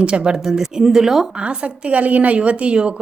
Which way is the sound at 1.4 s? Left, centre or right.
Right.